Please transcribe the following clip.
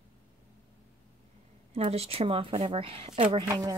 And I'll just trim off whatever overhang there.